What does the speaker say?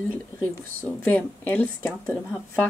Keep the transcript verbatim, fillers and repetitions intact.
Julrosor. Vem älskar inte de här?